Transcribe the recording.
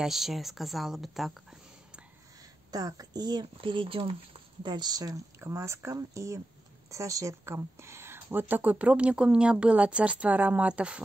Сказала бы так. Так, и перейдем дальше к маскам и сашеткам. Вот такой пробник у меня был от Царства ароматов.